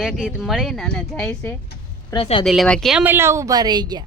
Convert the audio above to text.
ભેગી મળીને અને જાય છે પ્રસાદી લેવા. કેમ એલા ઊભા રહી ગયા?